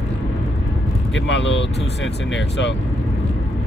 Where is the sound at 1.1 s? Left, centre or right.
Left.